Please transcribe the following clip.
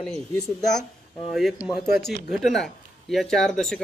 ही सुद्धा एक महत्त्वाची घटना या 4 दशकात.